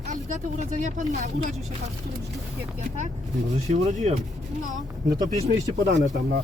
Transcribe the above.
Ale datę urodzenia pan ma. Urodził się pan w którymś dniu kwietnia, tak? Może się urodziłem. No. No to przecież mieliście podane tam na.